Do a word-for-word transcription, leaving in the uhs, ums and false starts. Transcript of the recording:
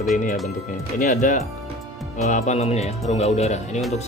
Seperti ini ya bentuknya. Ini ada eh, apa namanya ya, rongga udara. Ini untuk